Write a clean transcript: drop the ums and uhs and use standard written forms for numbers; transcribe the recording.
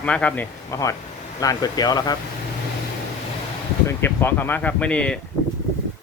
มาครับนี่มาหอดร้านก๋วยเตี๋ยวแล้วครับ เพิ่งเก็บของเข้ามาครับเมื่อนี้